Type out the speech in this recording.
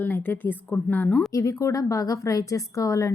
అయితే తీసుకుంటున్నాను. ఇవి కూడా బాగా ఫ్రై చేసుకోవాలండి.